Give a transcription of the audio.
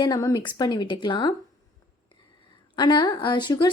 நம்ம மிக்ஸ் பண்ணி விட்டுக்கலாம். ஆனால் சுகர்